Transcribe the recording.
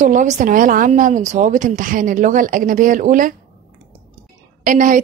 طلاب الثانوية العامة من صعوبة امتحان اللغة الأجنبية الأولى؟ إن.